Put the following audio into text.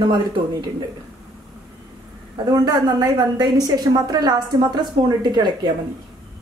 മാതിരി തോന്നിയിട്ടുണ്ട്. അതുകൊണ്ട് അത് നന്നായി വെന്തതിന് ശേഷം മാത്രം ലാസ്റ്റ് മാത്രം സ്പൂൺ ഇട്ടിട്ട് ഇളക്കിയാൽ മതി.